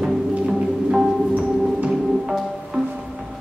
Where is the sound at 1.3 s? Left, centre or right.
Right.